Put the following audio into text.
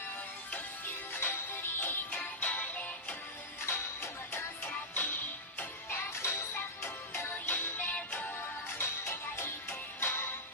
ゆっくり流れる雲の先、たくさんの夢を描いては。